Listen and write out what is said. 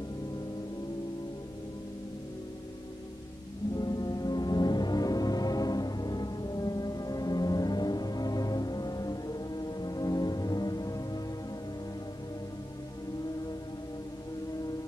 (no speech)